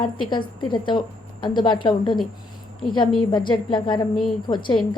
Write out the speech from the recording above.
ఆర్థిక స్థిరత అందుబాటులో ఉంటుంది. ఇక మీ బడ్జెట్ ప్రకారం మీకు వచ్చే ఇన్కమ్.